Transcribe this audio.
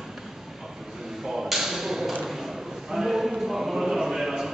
Några av de grejerna som